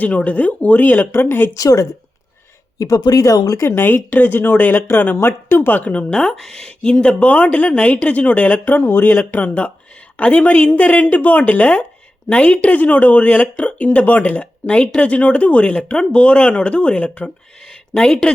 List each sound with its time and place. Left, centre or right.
0.0 s speech: left
2.8 s speech: left
3.7 s speech: left
5.8 s speech: left
8.4 s speech: left
9.4 s speech: left